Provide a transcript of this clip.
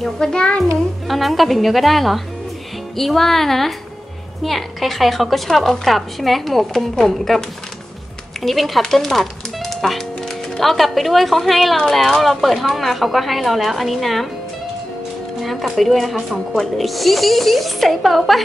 เดี๋ยวก็ได้มั้ง เอาน้ำกลับอย่างเดียวก็ได้เหรอ อีว่านะ เนี่ยใครๆเขาก็ชอบเอากลับใช่ไหมหมวกคลุมผมกับ อันนี้เป็น cotton bud ปะเรากลับไปด้วยเขาให้เราแล้ว เราเปิดห้องมาเขาก็ให้เราแล้ว อันนี้น้ำกลับไปด้วยนะคะ2 ขวดเลย ใส่เป๋าไป